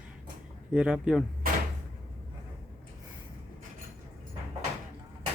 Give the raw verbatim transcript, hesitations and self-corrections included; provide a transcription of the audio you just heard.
Hirap yun.